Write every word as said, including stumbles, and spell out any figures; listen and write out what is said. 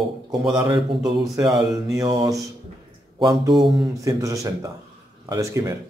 Cómo darle el punto dulce al Nios Quantum ciento sesenta, al skimmer.